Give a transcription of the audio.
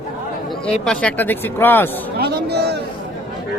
এই পাশে একটা দেখছি ক্রস।